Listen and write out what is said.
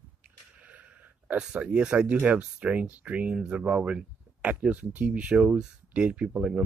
Yes, I do have strange dreams involving actors from TV shows, dead people like my